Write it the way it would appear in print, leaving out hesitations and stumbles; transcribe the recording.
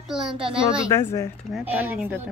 Planta, né, Flor do deserto, né? Tá linda.